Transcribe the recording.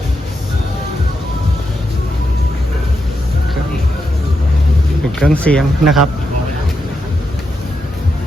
เป็นเครื่องเสียงนะครับ